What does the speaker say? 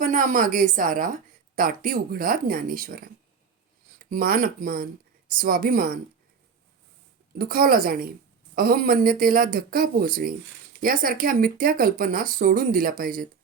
मागे सारा, ताटी उघडा ज्ञानेश्वरा. मान अपमान, स्वाभिमान दुखावला जाणे, अहमन्यतेला धक्का पोहोचणे यासारख्या मिथ्या कल्पना सोडून दिल्या पाहिजेत.